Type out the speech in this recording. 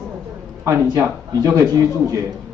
按一下，你就可以继续注解。